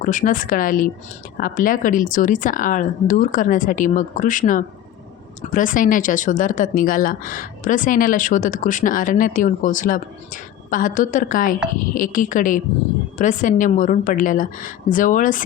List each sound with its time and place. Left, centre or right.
0.0 s speech: left